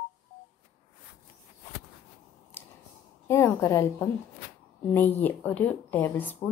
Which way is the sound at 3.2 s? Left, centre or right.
Centre.